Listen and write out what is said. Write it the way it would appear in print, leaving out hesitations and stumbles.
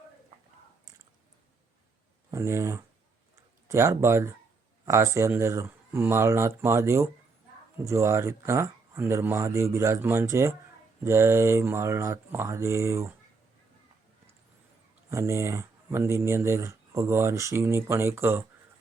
અને ત્યારબાદ આ છે અંદર માળનાથ મહાદેવ. જો આ રીતના અંદર મહાદેવ બિરાજમાન છે. જય માળનાથ મહાદેવ. અને મંદિરની અંદર ભગવાન શિવની પણ એક.